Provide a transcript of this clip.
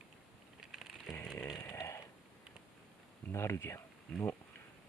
ナルゲンの。